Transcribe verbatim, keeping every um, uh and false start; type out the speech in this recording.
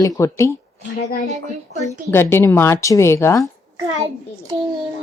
కొట్టి గడ్డిని మార్చివేయగా. గడ్డిని.